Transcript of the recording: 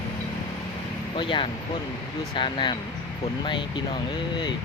บ่ย้านคนอยู่สระน้ำฝนใหม่พี่น้องเอ้ย